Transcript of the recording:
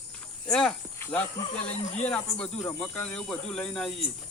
એ લાખ રૂપિયા લઈને જઈએ ને આપણે બધું રમકડા ને એવું બધું લઈને આવીએ.